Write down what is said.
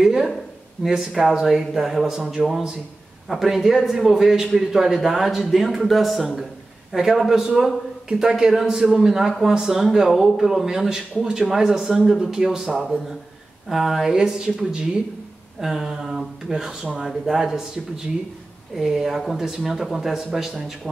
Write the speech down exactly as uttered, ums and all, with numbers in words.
Nesse caso aí da relação de onze, aprender a desenvolver a espiritualidade dentro da sangha. É aquela pessoa que está querendo se iluminar com a sangha, ou pelo menos curte mais a sangha do que o sadhana. Ah, esse tipo de ah, personalidade, esse tipo de eh, acontecimento acontece bastante com